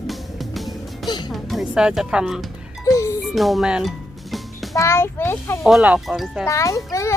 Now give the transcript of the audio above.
ลิซ่าจะทำ snowman Nein, ich will kein โอลาฟเหรอลิซ่า Nein, ich will.